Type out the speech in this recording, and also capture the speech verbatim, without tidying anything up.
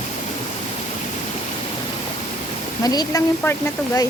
Maliit lang yung park na to, guys.